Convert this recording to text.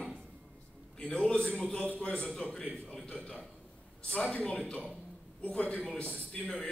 I ne ulazim u to tko je za to kriv, ali to je tako. Shvatimo li to, uhvatimo li se s time u